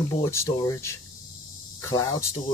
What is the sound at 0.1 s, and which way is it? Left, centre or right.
Speech, centre.